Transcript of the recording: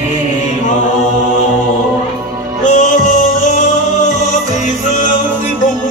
我。悲傷的風。